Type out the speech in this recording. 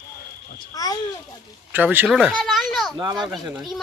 চাবি ছিল না? না, আমার কাছে নাই।